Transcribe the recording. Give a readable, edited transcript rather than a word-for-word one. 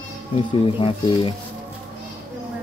Misi masih.